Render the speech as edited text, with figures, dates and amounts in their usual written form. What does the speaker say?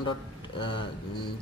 Dot.